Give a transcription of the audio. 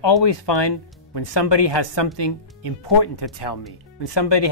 Always find when somebody has something important to tell me, when somebody